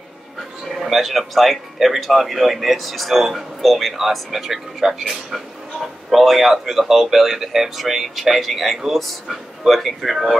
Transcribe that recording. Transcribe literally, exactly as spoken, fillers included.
Imagine a plank. Every time you're doing this, you're still performing an isometric contraction. Rolling out through the whole belly of the hamstring, changing angles, working through more.